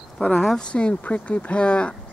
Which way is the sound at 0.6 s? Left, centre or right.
Centre.